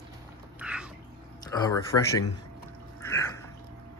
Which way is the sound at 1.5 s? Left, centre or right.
Centre.